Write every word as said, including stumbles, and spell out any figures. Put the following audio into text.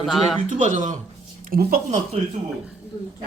요즘에 유튜브 하잖아. 못 바꾸나 또 유튜브.